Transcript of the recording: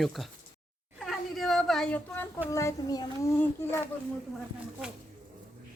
আনি রে বাবা, অতখান করলায় তুমি, আমি কিলা করমু তোমার খান কও।